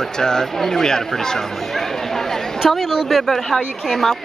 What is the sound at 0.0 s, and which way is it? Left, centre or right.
Speech, centre.